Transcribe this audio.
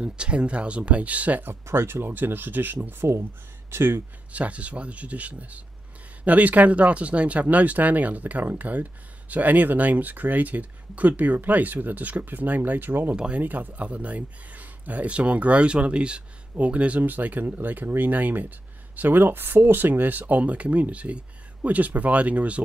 Than 10,000 page set of protologues in a traditional form to satisfy the traditionalists. Now, these Candidatus names have no standing under the current code, so any of the names created could be replaced with a descriptive name later on or by any other name. If someone grows one of these organisms, they can rename it. So we're not forcing this on the community, we're just providing a resource.